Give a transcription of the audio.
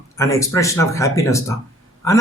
An expression of happiness தான். ஆனால்